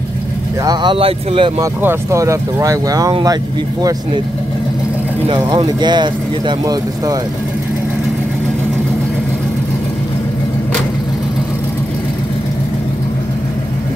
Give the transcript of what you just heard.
Yeah, I like to let my car start up the right way. I don't like to be forcing it, you know, on the gas to get that mug to start.